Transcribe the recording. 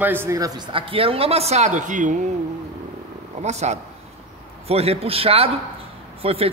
Mais cinegrafista. Aqui era um amassado, aqui, um amassado. Foi repuxado, foi feito.